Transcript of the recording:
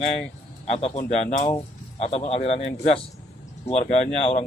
Sungai ataupun danau ataupun aliran yang deras, keluarganya, orang.